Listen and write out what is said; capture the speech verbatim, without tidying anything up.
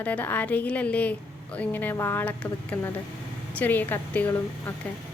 അതായത് അരയിലല്ലേ ഇങ്ങനെ വാളൊക്കെ വെക്കുന്നത്, ചെറിയ കത്തികളും ഒക്കെ.